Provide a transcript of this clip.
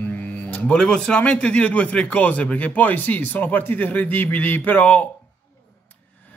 Volevo solamente dire due o tre cose, perché poi sì, sono partite credibili, però.